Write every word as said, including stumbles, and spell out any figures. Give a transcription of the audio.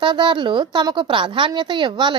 ఖాతాదారులు తమకు ప్రాధాన్యత ఇవ్వాలని.